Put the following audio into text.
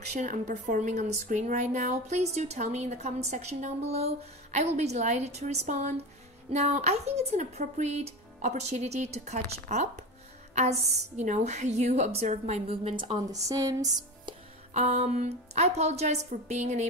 Action I'm performing on the screen right now, please do tell me in the comment section down below. I will be delighted to respond. Now, I think it's an appropriate opportunity to catch up, as you know, you observe my movements on The Sims. I apologize for being unable